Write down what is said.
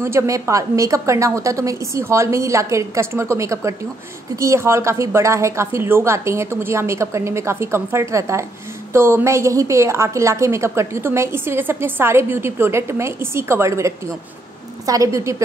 हूँ। जब मैं मेकअप करना होता है तो मैं इसी हॉल में ही लाके कस्टमर को मेकअप करती हूँ, क्योंकि ये हॉल काफ़ी बड़ा है, काफ़ी लोग आते हैं, तो मुझे यहाँ मेकअप करने में काफ़ी कंफर्ट रहता है। तो मैं यहीं पे आके लाके मेकअप करती हूँ। तो मैं इसी वजह से अपने सारे ब्यूटी प्रोडक्ट मैं इसी कवर्ड में रखती हूँ, सारे ब्यूटी।